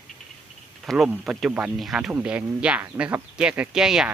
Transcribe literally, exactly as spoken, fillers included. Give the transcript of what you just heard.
พัดลมปัจจุบันนี่หาทองแดงยากนะครับ แก้ก็แก้ยาก